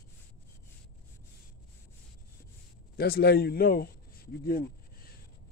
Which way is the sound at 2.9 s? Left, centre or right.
Left.